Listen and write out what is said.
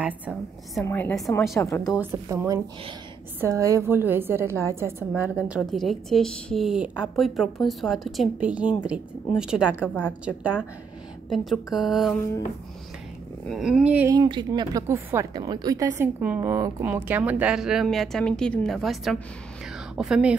Să mai lăsăm așa vreo 2 săptămâni să evolueze relația, să meargă într-o direcție și apoi propun să o aducem pe Ingrid. Nu știu dacă va accepta, pentru că mie Ingrid mi-a plăcut foarte mult. Uitasem cum o cheamă, dar mi-ați amintit dumneavoastră o femeie.